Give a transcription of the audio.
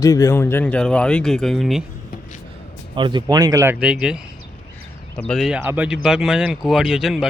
બધી ભેહું છે ને ચરવા આવી ગઈ, કયું નહીં, અડધી પોણી કલાક થઈ ગઈ. તો બધી આ બાજુ ભાગમાં છે ને કુવાડીઓ છે ને.